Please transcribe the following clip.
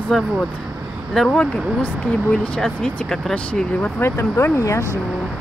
Завод. Дороги узкие были, сейчас видите, как расширили. Вот в этом доме я живу.